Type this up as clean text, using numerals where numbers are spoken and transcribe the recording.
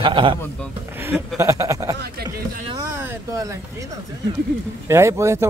Un montón. No, es que aquí allá en todas las esquinas, ¿sí? Y ahí podés.